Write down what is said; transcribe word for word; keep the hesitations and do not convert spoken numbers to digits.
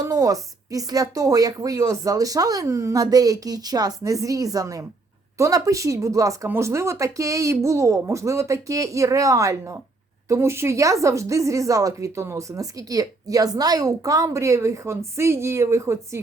Квітонос після того, як ви його залишали на деякий час незрізаним, то напишіть, будь ласка, можливо, таке і було, можливо, таке і реально. Тому що я завжди зрізала квітоноси. Наскільки я знаю, у камбрієвих, онцидієвих оцих.